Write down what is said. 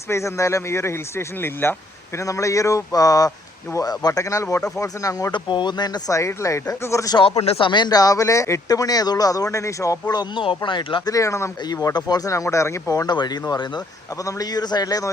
Space എന്തായാലും ഈ ഒരു ഹിൽ സ്റ്റേഷനിൽ ഇല്ല. പിന്നെ നമ്മൾ ഈ ഒരു വട്ടക്കനാൽ വാട്ടർഫോൾസിന് അങ്ങോട്ട് പോകുന്നതിന്റെ സൈഡിലായിട്ട് കുറച്ച് ഷോപ്പുണ്ട്. സമയം രാവിലെ 8 മണി ആയതുള്ളൂ. അതുകൊണ്ട് തന്നെ ഈ ഷോപ്പുകളൊന്നും ഓപ്പൺ ആയിട്ടില്ല. ഇതിലാണ് നമുക്ക് ഈ വാട്ടർഫോൾസിന് അങ്ങോട്ട് ഇറങ്ങി പോകേണ്ട വഴി എന്ന് പറയുന്നത്. അപ്പോൾ നമ്മൾ ഈ ഒരു സൈഡിലേക്ക്.